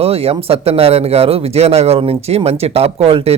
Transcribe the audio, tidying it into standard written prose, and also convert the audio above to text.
ఎం సత్యనారాయణ గారు విజయనగరం నుంచి మంచి టాప్ క్వాలిటీ.